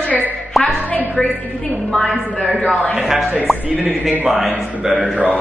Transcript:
Shares, hashtag Grace if you think mine's the better drawing. And hashtag Steven if you think mine's the better drawing.